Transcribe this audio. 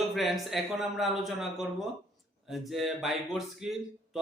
Friends, এখন আমরা আলোচনা করব যে ভাইগটস্কির।